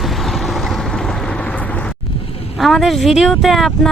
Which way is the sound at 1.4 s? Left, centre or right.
Left.